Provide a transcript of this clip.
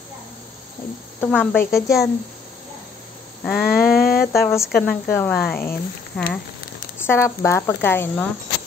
Tumambay ka dyan. Ah, tapos ka nang kumain. Ha? Sarap ba pagkain mo?